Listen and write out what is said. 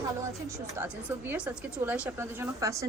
ভালো আছেন, সুস্থ আছেন। সো ভিউয়ার্স, আজকে চলে আসি আপনাদের জন্য ফ্যাশন।